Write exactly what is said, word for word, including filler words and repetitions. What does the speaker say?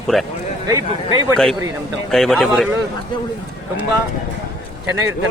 ಪುರೆ. ಕೈ ಕೈ ಕೈ ಕೈ ಬಟ್ಟೆ ಪುರಿ. ತುಂಬಾ ಚೆನ್ನಾಗಿರ್ತದೆ.